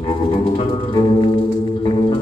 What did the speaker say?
(no speech)